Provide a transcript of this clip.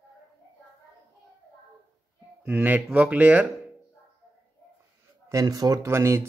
network layer, then fourth one is